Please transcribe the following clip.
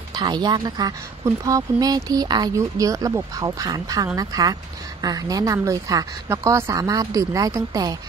ถ่ายยากนะคะ คุณพ่อคุณแม่ที่อายุเยอะระบบเผาผลาญพังนะคะ แนะนำเลยค่ะ แล้วก็สามารถดื่มได้ตั้งแต่